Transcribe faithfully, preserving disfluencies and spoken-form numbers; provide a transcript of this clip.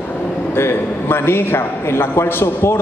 Eh, maneja, en la cual soporta.